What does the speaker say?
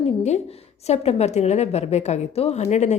ನಿಮಗೆ ಸೆಪ್ಟೆಂಬರ್ ತಿಂಗಳಲ್ಲೇ ಬರಬೇಕಾಗಿತ್ತು. 12ನೇ.